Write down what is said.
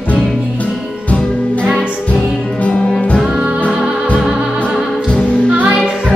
Give me that thing called love. I